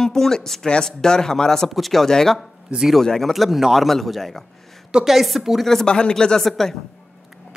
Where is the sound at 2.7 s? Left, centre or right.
Right.